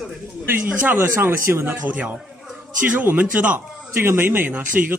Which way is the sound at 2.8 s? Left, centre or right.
Right.